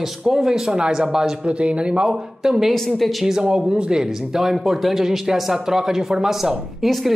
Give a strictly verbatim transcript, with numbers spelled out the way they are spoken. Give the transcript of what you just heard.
Convencionais à base de proteína animal também sintetizam alguns deles. Então é importante a gente ter essa troca de informação. Inscrição.